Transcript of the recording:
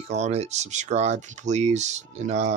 On it, subscribe, please, and